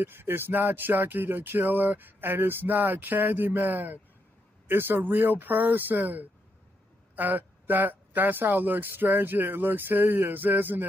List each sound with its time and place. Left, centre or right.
0.0 s speech: right